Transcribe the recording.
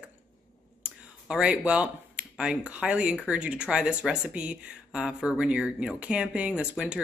All right, well, I highly encourage you to try this recipe for when you're, camping this winter.